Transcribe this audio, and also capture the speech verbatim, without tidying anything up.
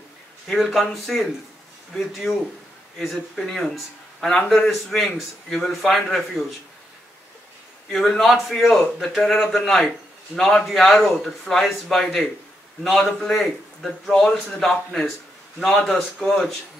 He will conceal with you his pinions, and under his wings you will find refuge. You will not fear the terror of the night, nor the arrow that flies by day, nor the plague that prowls in the darkness, nor the scourge.